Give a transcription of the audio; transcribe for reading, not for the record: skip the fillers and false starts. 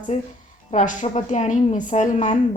राष्ट्रपती आणि missile man.